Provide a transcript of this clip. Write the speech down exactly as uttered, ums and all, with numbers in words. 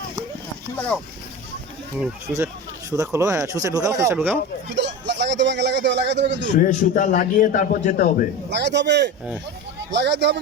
লাগাও। হুম, সুসে সুতা খোলো, হ্যাঁ, সুসে ঢুকাও, সুসে ঢুকাও। লাগাতে হবে, লাগাতে হবে, লাগাতে হবে কিন্তু। শুয়ে সুতা লাগিয়ে তারপর যেতে হবে। লাগাতে হবে, হ্যাঁ। লাগাতে হবে।